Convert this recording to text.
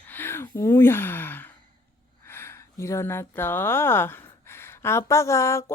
오야, 일어났다. 아빠가.